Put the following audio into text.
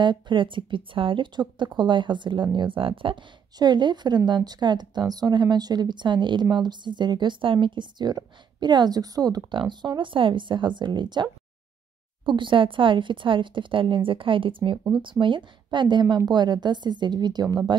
Pratik bir tarif. Çok da kolay hazırlanıyor zaten. Şöyle fırından çıkardıktan sonra hemen şöyle bir tane elime alıp sizlere göstermek istiyorum. Birazcık soğuduktan sonra servise hazırlayacağım. Bu güzel tarifi tarif defterlerinize kaydetmeyi unutmayın. Ben de hemen bu arada sizleri videomla baş